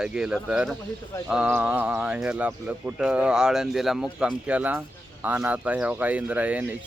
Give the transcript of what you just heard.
गेलं तर ह्याला आपलं कुठं आळंदीला मुक्काम केला आणि आता ह्या काय इंद्रायणी.